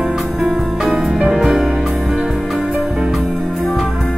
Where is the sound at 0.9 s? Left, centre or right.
Centre.